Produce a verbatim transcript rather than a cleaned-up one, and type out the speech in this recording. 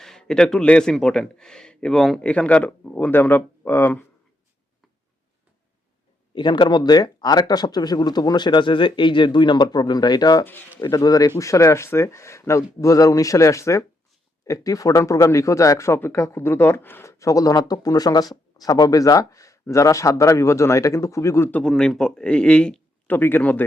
এটা একটু less important. এবং এখানকার মধ্যে আমরা আহ, এখানকার মধ্যে আর একটা সবচেয়ে বেশি গুরুত্বপূর্ণ, সেটা হচ্ছে যে এই যে দুই নম্বর প্রবলেমটা, এটা এটা দু হাজার একুশ সালে আসছে, না, দু হাজার উনিশ সালে আসছে। একটি ফোরট্রান প্রোগ্রাম লিখো যা একশো অপেক্ষা ক্ষুদ্রতর সকল ধনাত্মক পূর্ণসংখ্যা ছাপাবে যা যারা সাত দ্বারা বিভাজ্য নয়। এটা কিন্তু খুবই গুরুত্বপূর্ণ ইম্প- এই এই টপিকের মধ্যে।